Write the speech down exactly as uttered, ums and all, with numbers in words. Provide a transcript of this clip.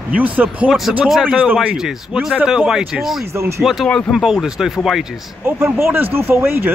You support the What's, what does that do to Tories, don't you? wages? What does that do to wages? Tories, don't you? What do open borders do for wages? Open borders do for wages?